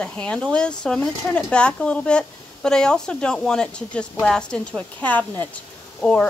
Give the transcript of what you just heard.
The handle is, so I'm going to turn it back a little bit, but I also don't want it to just blast into a cabinet or